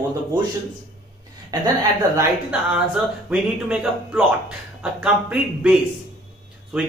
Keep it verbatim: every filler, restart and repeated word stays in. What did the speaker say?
All the questions, and then at the writing the answer, we need to make a plot, a complete base. So we